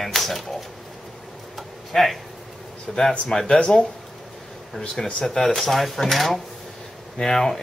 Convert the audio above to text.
And simple. Okay, so that's my bezel. We're just going to set that aside for now. Now,